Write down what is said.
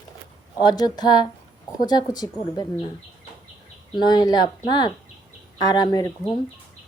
অযথা খোঁজাখুঁজি করবেন না, নইলে আপনার আরামের ঘুম।